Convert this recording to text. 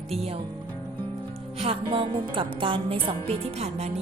เดียว หากมองมุมกลับกันใน 2 ปีที่ผ่านมา